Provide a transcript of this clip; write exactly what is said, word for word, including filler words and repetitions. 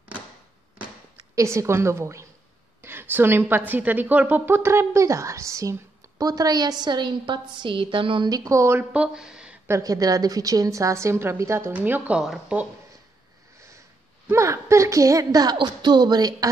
E secondo voi sono impazzita di colpo? Potrebbe darsi. Potrei essere impazzita, non di colpo, perché della deficienza ha sempre abitato il mio corpo, ma perché da ottobre a